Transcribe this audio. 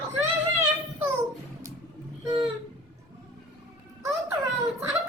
হ্যাঁ হ্যাঁ, আসছি। হ্যাঁ, এই তো হয়ে গেছে। আরে।